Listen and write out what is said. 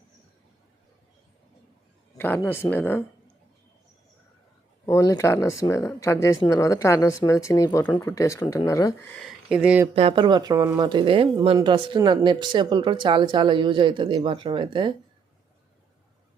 Corners మీద, only corners మీద cut చేసిన తర్వాత కార్నర్స్ మీద చినిగిపోకుండా కుట్టేసుకుంటున్నారు. ఇది పేపర్ బట్రం అనమాట. ఇది మన డ్రెస్ నెట్ షేపులు కూడా చాలా చాలా యూజ్ అవుతుంది ఈ బట్రం అయితే.